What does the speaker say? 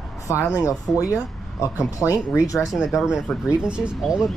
Filing a FOIA, a complaint, redressing the government for grievances, all of